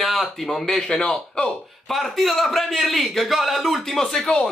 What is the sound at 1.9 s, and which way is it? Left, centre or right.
Speech, centre.